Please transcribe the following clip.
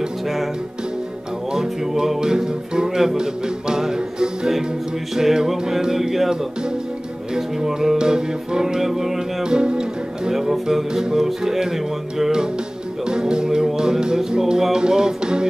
Time. I want you always and forever to be mine. Things we share when we're together makes me want to love you forever and ever. I never felt this close to anyone, girl. You're the only one in this whole wide world for me.